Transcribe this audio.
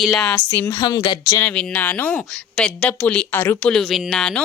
ఇలా సింహం గర్జన విన్నాను, పెద్ద పులి అరుపులు విన్నాను.